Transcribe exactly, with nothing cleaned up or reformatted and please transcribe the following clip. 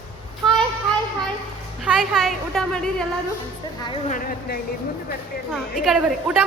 Hi hi hi hi hi. ಊಟ ಮಾಡಿರಿ ಎಲ್ಲರೂ? ಹಾಂ, ಈ ಕಡೆ ಬರ್ರಿ. ಊಟ.